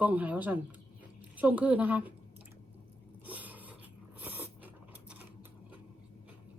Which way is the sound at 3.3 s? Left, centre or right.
Centre.